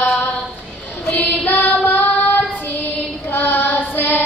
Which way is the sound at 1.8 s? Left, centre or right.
Left.